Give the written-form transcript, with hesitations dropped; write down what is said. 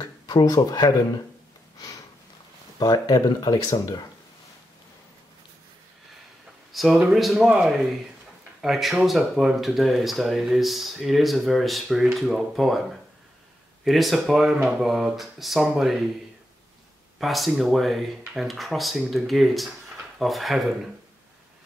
Proof of Heaven by Eben Alexander. So the reason why I chose that poem today is that it is a very spiritual poem. It is a poem about somebody passing away and crossing the gates of heaven.